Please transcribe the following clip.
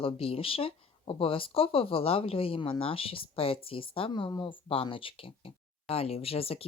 Більше, обов'язково вилавлюємо наші спеції, ставимо в баночки. Далі вже.